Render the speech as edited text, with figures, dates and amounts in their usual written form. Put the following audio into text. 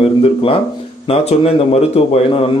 இருந்திருக்கலாம். நான் சொன்ன இந்த மருத்துவ பயணம்.